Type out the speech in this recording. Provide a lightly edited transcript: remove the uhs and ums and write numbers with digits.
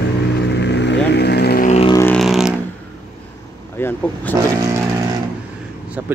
Ayan. Ayan po. Sa